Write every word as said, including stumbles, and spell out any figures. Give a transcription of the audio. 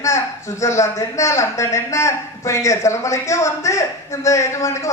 Switzerland என்ன, London என்ன, இப்ப இங்க செலமலைக்கும் வந்து இந்த எஜமானுக்கு.